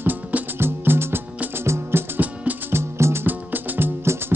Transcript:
(no speech)